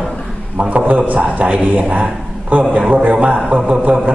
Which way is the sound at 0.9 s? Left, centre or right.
Right.